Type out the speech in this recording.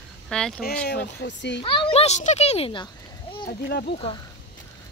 ها أنتم شوفوا. ايوا خوتي. ما شنو كاين هنا؟ هادي l'avocat.